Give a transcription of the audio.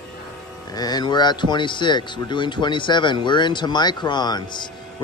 And we're at 26. We're doing 27. We're into microns.